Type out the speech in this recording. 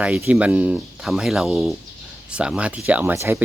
อะไรที่มันทำให้เรา สามารถที่จะเอามาใช้ประ